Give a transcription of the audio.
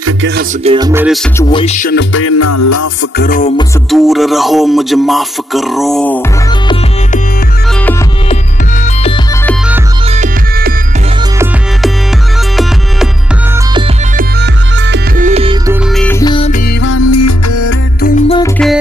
के हंस गया। मेरे सिचुएशन पे ना लाफ करो, मुझसे दूर रहो, मुझे माफ करो। पूरी दुनिया दीवानी तेरे ठुमके।